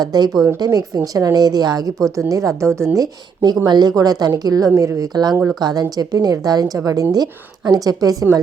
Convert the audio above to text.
రద్దు అయిపోయి ఉంటే మీకు పెన్షన్ అనేది ఆగిపోతుంది, రద్దవుతుంది. మీకు మళ్ళీ కూడా తనిఖీల్లో మీరు వికలాంగులు కాదని చెప్పి నిర్ధారించబడింది అని చెప్పేసి.